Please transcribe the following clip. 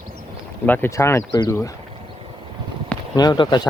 બાકી છાણ જ પડ્યું હોય, 90%.